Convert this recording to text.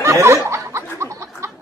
Get it?